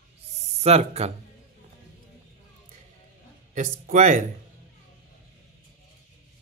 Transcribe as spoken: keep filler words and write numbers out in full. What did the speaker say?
Circle, square.